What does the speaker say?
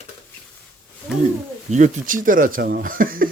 이것도 찌들었잖아.